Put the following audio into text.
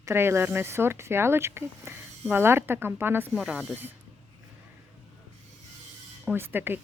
Трейлерний сорт фіалочки Валарта Кампанас Морадус. Ось такий.